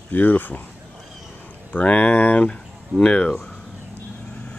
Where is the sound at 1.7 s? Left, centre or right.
Left.